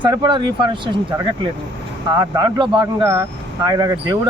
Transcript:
సరిపడా రీఫారెస్టేషన్ జరగట్లేదు. ఆ దాంట్లో భాగంగా ఆయన దేవుడు.